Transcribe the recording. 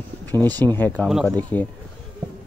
Finishing है काम का, देखिए।